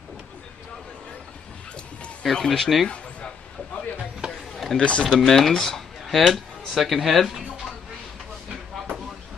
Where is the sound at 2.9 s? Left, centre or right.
Left.